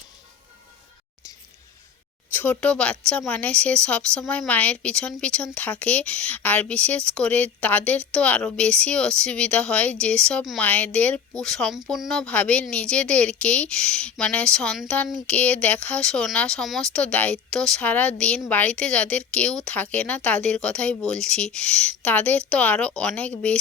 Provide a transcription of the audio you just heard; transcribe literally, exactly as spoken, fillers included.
ছোটো বাচ্চা মানে সে সব সময় মায়ের পিছন পিছন থাকে। আর বিশেষ করে তাদের তো আরও বেশি অসুবিধা হয় যেসব মায়েদের সম্পূর্ণভাবে নিজেদেরকেই মানে সন্তানকে দেখাশোনা সমস্ত দায়িত্ব সারা দিন বাড়িতে যাদের কেউ থাকে না তাদের কথাই বলছি, তাদের তো আরও অনেক বেশি।